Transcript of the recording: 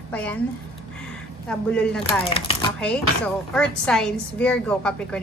Ba yan? Nabulol na tayo. Okay? So, Earth signs, Virgo, Capricorn,